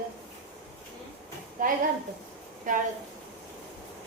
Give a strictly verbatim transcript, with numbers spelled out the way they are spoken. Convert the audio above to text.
काय झालं शाळेत?